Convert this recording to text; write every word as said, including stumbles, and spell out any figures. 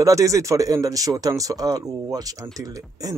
So that is it for the end of the show. Thanks for all who watch until the end.